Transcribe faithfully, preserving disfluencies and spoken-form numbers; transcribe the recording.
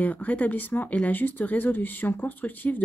Rétablissement et la juste résolution constructive.